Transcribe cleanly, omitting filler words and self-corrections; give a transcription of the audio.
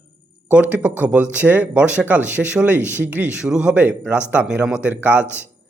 কর্তৃপক্ষ বলছে, বর্ষাকাল শেষ হলেই শিগগিরই শুরু হবে রাস্তা মেরামতের কাজ।